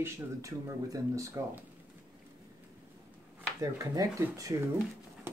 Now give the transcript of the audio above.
Of the tumor within the skull. They're connected to